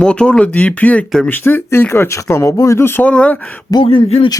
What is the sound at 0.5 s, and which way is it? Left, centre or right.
Speech, left.